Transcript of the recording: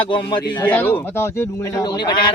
ગામમાંથી યાર હું. બતાવો છે ડુંગળી. ડુંગળી બટાકા.